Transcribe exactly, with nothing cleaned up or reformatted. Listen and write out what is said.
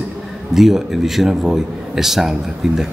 Dio è vicino a voi e salva, quindi.